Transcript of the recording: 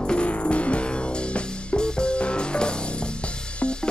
(no speech)